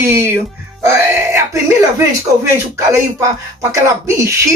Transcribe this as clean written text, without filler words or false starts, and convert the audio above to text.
É a primeira vez que eu vejo o cara ir pra aquela bexiga.